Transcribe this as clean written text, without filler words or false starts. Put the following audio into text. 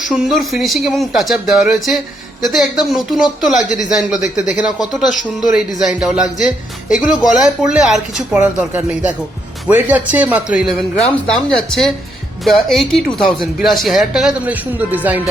সুন্দর ফিনিশিং এবং touch up দেওয়া রয়েছে, যাতে একদম নতুনত্ব লাগছে ডিজাইনগুলো দেখতে। দেখে নাও কতটা সুন্দর এই ডিজাইনটাও লাগছে। এগুলো গলায় পড়লে আর কিছু পরার দরকার নেই। দেখো, ওয়েট যাচ্ছে মাত্র 11 গ্রামস, দাম যাচ্ছে 82,000, 82,000 টাকায় তোমরা এই সুন্দর ডিজাইনটা।